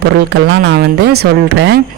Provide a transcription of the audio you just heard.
பொருட்கள்லாம் நான் வந்து சொல்கிறேன்.